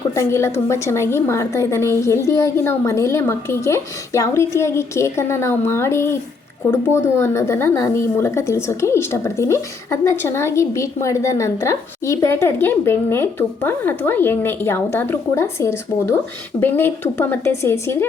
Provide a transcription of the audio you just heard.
ಕೊಟ್ಟಂಗೆಲ್ಲ ತುಂಬ ಚೆನ್ನಾಗಿ ಮಾಡ್ತಾ ಇದ್ದಾನೆ. ಹೆಲ್ದಿಯಾಗಿ ನಾವು ಮನೆಯಲ್ಲೇ ಮಕ್ಕಳಿಗೆ ಯಾವ ರೀತಿಯಾಗಿ ಕೇಕನ್ನು ನಾವು ಮಾಡಿ ಕೊಡ್ಬೋದು ಅನ್ನೋದನ್ನು ನಾನು ಈ ಮೂಲಕ ತಿಳಿಸೋಕ್ಕೆ ಇಷ್ಟಪಡ್ತೀನಿ. ಅದನ್ನ ಚೆನ್ನಾಗಿ ಬೀಟ್ ಮಾಡಿದ ನಂತರ ಈ ಬ್ಯಾಟರ್ಗೆ ಬೆಣ್ಣೆ, ತುಪ್ಪ ಅಥವಾ ಎಣ್ಣೆ ಯಾವುದಾದ್ರೂ ಕೂಡ ಸೇರಿಸ್ಬೋದು. ಬೆಣ್ಣೆ, ತುಪ್ಪ ಮತ್ತು ಸೇರಿಸಿದರೆ.